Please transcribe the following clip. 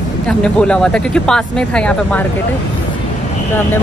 हमने बोला हुआ था क्योंकि पास में था यहाँ पे मार्केट, तो हमने।